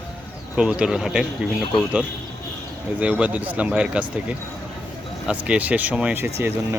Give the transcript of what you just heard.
কবুতরের হাটের বিভিন্ন কবুতর, এই যে উবায়দুল ইসলাম ভাইয়ের কাছ থেকে আজকে শেষ সময় এসেছি, এজন্য।